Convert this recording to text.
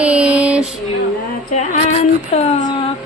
Naantok.